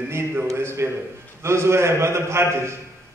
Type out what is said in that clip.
Need of SPLM. Those who have other parties.